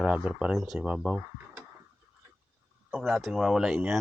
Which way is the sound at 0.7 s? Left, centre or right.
Centre.